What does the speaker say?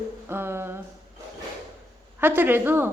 하더라도.